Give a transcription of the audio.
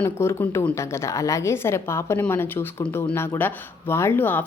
మనం కోరుకుంటూ ఉంటాం కదా. అలాగే సరే పాపని మనం చూసుకుంటూ ఉన్నా కూడా వాళ్ళు.